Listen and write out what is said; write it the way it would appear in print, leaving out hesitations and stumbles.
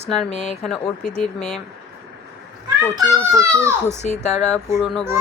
মেয়ে, এখানে অর্পিদির মেয়ে। প্রচুর প্রচুর খুশি তারা পুরনো।